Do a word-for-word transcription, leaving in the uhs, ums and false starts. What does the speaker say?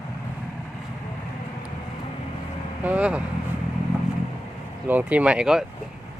เออ ลงที่ใหม่ก็